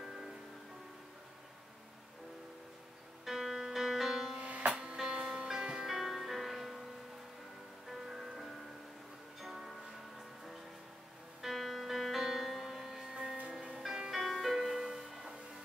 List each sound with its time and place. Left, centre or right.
0.0 s music: centre
3.3 s music: centre
4.4 s music: right
5.1 s music: right; by 6.8 s centre
7.9 s music: centre
9.4 s music: centre
11.4 s music: centre
14.2 s music: centre